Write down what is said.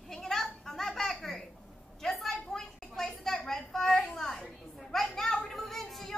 Hang it up on that backer. Just like point place at that red firing line. Right now, we're going to move into your